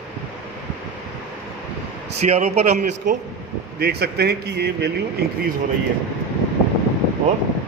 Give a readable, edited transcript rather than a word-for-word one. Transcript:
CRO पर हम इसको देख सकते हैं कि ये वैल्यू इंक्रीज़ हो रही है और।